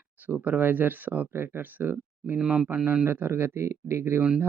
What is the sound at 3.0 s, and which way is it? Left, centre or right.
Speech, right.